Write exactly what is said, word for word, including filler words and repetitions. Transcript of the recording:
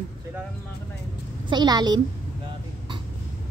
Sa ilalim ng makina eh. Sa ilalim? Dati.